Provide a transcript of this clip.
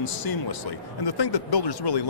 Seamlessly. And the thing that builders really